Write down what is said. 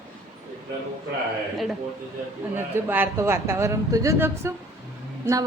એટલા રોકડા આયા. હેડો. 5,000. અને જો બહાર તો વાતાવરણ તો જો દક્ષુ ના.